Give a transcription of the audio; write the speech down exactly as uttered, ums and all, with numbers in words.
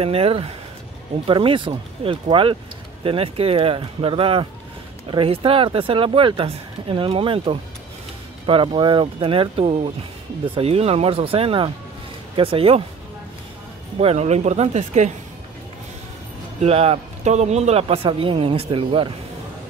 Tener un permiso, el cual tenés que, ¿verdad?, registrarte, hacer las vueltas en el momento para poder obtener tu desayuno, almuerzo, cena, qué sé yo. Bueno, lo importante es que la, todo el mundo la pasa bien en este lugar.